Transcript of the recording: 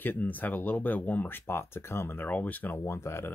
Kittens have a little bit warmer spot to come, and they're always going to want that.